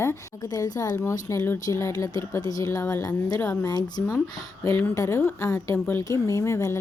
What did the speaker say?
నాకు తెలుసు ఆల్మోస్ట్ నెల్లూరు జిల్లా, ఇట్లా తిరుపతి జిల్లా వాళ్ళందరూ మ్యాక్సిమం వెళ్ళుంటారు ఆ టెంపుల్కి. మేమే.